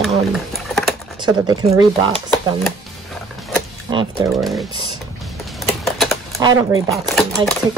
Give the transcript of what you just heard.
So that they can rebox them afterwards. I don't rebox them. I take